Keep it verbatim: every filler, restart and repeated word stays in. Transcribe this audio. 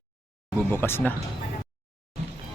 Bubukas na.